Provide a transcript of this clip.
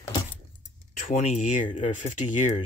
20 years or 50 years.